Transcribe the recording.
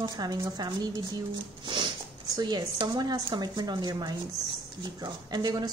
Of having a family with you. So yes, someone has commitment on their minds, Libra, and they're going to